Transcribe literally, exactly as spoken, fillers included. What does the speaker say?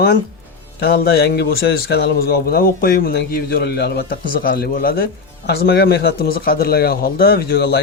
Kanalda yangi bo'lsangiz, kanalimizga obuna bo'lib qo'ying. Bundan keyin videolar albatta qiziqarli bo'ladi. Arzimagan mehnatimizni qadrlagan holda videoga like.